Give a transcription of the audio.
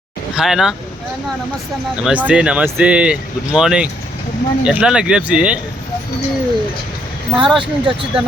Hi అన్న. అన్న, నమస్తే అన్న. నమస్తే నమస్తే, good morning. Good morning. ఎట్లా అన్న గ్రేప్స్? ఇది మహారాష్ట్ర నుంచి వచ్చింది అన్న.